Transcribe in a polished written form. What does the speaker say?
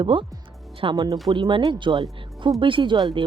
সামান্য পরিমাণে জল, খুব বেশি জল দেব।